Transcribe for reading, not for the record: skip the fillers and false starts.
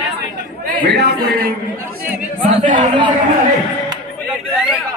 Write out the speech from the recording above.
விழாக்குழுவின்.